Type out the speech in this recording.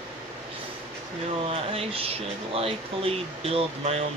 You know, I should likely build my own.